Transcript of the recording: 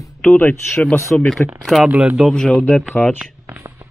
Tutaj trzeba sobie te kable dobrze odepchać.